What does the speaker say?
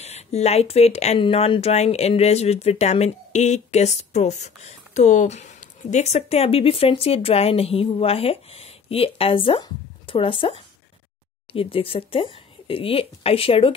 Light weight and non drying, enrich with vitamin E, kiss proof. तो देख सकते हैं अभी भी फ्रेंड्स ये ड्राई नहीं हुआ है, ये एज अ थोड़ा सा ये देख सकते हैं ये आई शेडो।